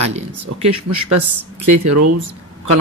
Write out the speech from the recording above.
Aliens، okay؟ مش بس ثلاثة rows.